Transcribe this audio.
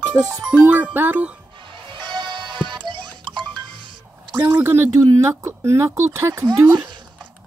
The Spewart battle. Then we're gonna do Knuckle Tech dude.